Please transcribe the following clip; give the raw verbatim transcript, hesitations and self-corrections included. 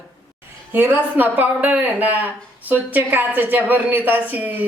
ही Rasna powder आहे ना, स्वच्छ काचेच्या बरणीत अशी.